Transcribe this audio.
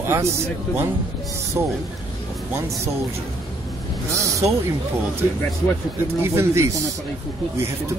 Us, one soul of one soldier is so important that even this we have to.